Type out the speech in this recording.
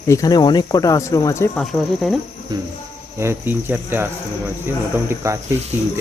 এখানে অনেক কটা আশ্রম আছে পাশাপাশি, তাই না? হুম, এখানে 3-4টে আশ্রম আছে, মোটামুটি কাছেই 3টে।